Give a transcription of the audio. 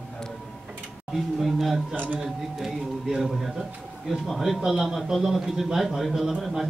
3 महिना 4 महिना नजिक चाहिँ लिएर बसेको छ। यसमा हरेक तल्लामा किचन बाहेक हरेक तल्लामा माथि।